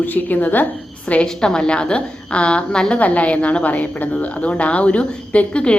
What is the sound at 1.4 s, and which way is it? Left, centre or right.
A woman's voice, centre.